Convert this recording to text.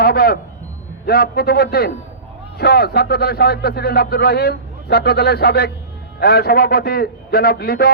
আহ্বায়ক জনাব কুতুবউদ্দিন সহ ছাত্র দলের সাবেক প্রেসিডেন্ট আব্দুর রহিম, ছাত্র দলের সাবেক সভাপতি জনাব লিটন।